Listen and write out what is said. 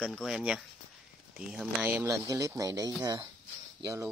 Kênh của em nha. Thì hôm nay em lên cái clip này để giao lưu.